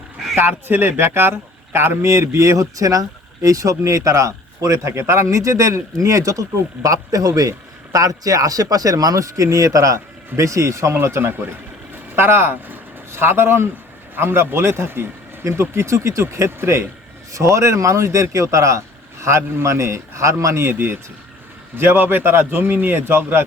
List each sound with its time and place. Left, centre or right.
0.3 s a man's voice: right
6.8 s a man's voice: right
15.7 s a man's voice: right
17.3 s speech: right
19.2 s a man's voice: right